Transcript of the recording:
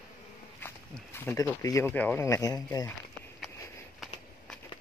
Mình tiếp tục đi vô cái ổ đằng này nha.